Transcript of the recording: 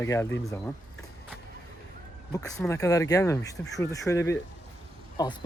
Geldiğim zaman bu kısmına kadar gelmemiştim. Şurada şöyle bir asma.